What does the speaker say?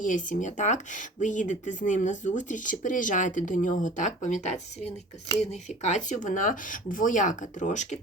Сім'я, так? Ви їдете з ним на зустріч чи приїжджаєте до нього, так? Пам'ятаєте сигніфікацію, вона двояка трошки.